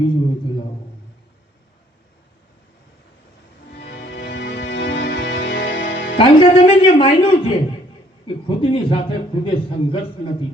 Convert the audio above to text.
બીજું હોય તો લાવો. કારણ કે તમે જે માન્યું છે એ ખુદની સાથે ખુદે સંઘર્ષ નથી.